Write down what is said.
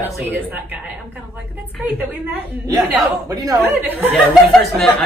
Is that guy. I'm kind of like, that's great that we met. And, Yeah. You know, what do you know? Good. Yeah, when we first met,